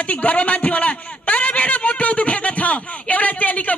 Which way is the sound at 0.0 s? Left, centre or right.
Left.